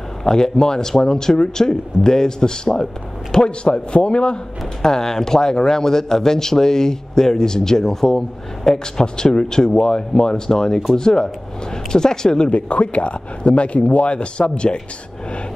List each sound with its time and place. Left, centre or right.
0.2 s speech: left
4.8 s speech: centre
8.7 s speech: left
12.4 s speech: left